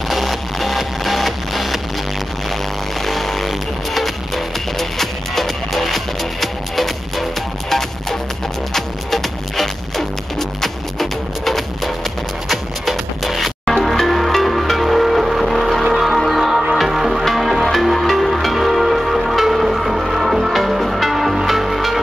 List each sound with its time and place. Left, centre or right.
0.1 s music: centre
3.0 s music: centre
8.7 s music: centre